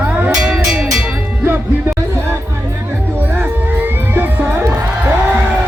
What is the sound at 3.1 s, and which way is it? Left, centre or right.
Music, right.